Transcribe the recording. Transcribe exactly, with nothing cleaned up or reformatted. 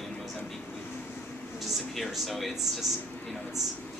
In Mozambique would disappear. So it's just, you know, it's.